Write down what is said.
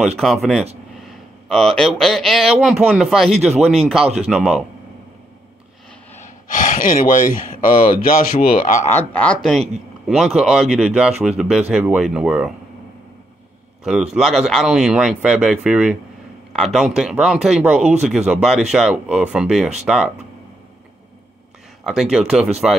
Much confidence. At one point in the fight, he just wasn't even cautious no more. Anyway, Joshua, I think one could argue that Joshua is the best heavyweight in the world. Because, like I said, I don't even rank Fatback Fury. I don't think, bro, I'm telling you, bro, Usyk is a body shot from being stopped. I think your toughest fight.